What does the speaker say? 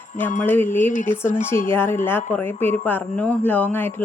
നമ്മൾ വലിയ വീഡിയോസൊന്നും ചെയ്യാറില്ല. കുറേ പേര് പറഞ്ഞു ലോങ് ആയിട്ടുള്ള.